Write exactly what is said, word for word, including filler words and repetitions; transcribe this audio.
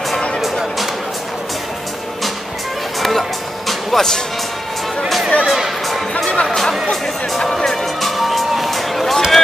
갑니다. 오바시.